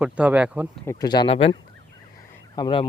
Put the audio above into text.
করতে হবে এখন একটু জানাবেন। আমরা।